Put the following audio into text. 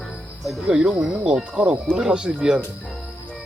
아니, 네가 이러고 있는 거 어떡하라고 그대로. 다시 미안해.